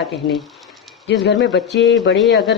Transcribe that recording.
कहने। जिस घर में बच्चे बड़े अगर।